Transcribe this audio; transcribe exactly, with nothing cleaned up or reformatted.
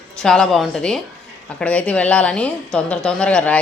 చాలా బాగుంటుంది. అక్కడికైతే వెళ్ళాలని తొందర తొందరగా.